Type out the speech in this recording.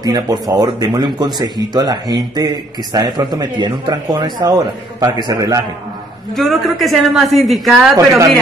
Tina, por favor, démosle un consejito a la gente que está de pronto metida en un trancón a esta hora, para que se relaje. Yo no creo que sea la más indicada, pero mira.